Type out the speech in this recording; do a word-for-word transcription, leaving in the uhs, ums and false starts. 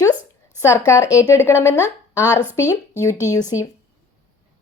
സർക്കാർ ഏറ്റെടുക്കണമെന്ന് R S പിയും U T U സിയും.